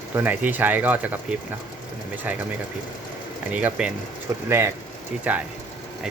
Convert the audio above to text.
ตัวไหนที่ใช้ก็จะกระพริบเนาะตัวไหนไม่ใช้ก็ไม่กระพริบ อันนี้ก็เป็นชุดแรกที่จ่าย